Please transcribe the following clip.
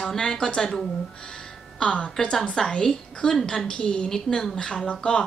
หน้าก็จะดู กระจ่างใสขึ้นทันทีนิดนึงนะคะ แล้วก็